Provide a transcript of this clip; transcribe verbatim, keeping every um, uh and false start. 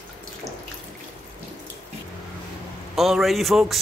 Alrighty folks.